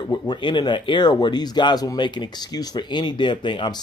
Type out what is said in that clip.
We're in an era where these guys will make an excuse for any damn thing. I'm